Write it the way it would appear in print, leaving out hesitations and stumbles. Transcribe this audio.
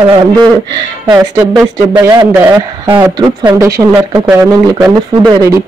வந்து step by step பையாக அந்த truth ஃபவுண்டேஷனில் இருக்க குழந்தைங்களுக்கு வந்து ஃபுட்டு ரெடி.